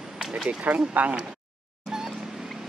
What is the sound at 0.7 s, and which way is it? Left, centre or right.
Speech, right.